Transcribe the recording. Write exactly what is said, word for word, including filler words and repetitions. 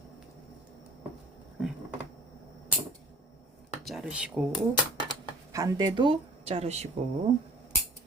네. 자르시고 반대도 자르시고.